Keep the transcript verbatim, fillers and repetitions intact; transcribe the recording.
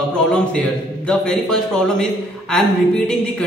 problems here. The very first problem is I am repeating the